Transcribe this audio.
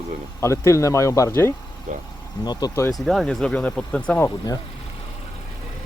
Ale tylne mają bardziej? Tak. No to to jest idealnie zrobione pod ten samochód, nie?